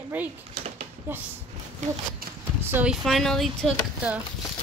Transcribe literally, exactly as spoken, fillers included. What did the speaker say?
Break. Yes. Look. So we finally took the.